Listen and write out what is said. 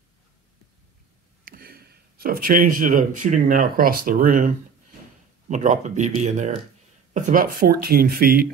So I've changed it. I'm shooting now across the room. I'm gonna drop a BB in there. That's about 14 feet.